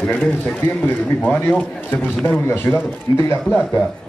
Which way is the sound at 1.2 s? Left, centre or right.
Left.